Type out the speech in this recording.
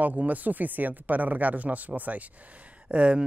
Alguma suficiente para regar os nossos bonsais.